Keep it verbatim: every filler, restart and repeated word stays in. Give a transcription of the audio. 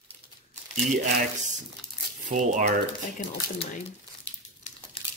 E X full art. I can open mine.